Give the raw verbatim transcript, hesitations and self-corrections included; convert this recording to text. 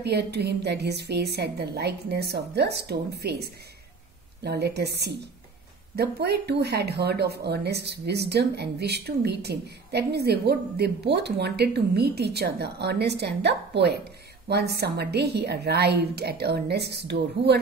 Appeared to him that his face had the likeness of the stone face. Now let us see. The poet too had heard of Ernest's wisdom and wished to meet him. That means they, would, they both wanted to meet each other, Ernest and the poet. One summer day he arrived at Ernest's door. Who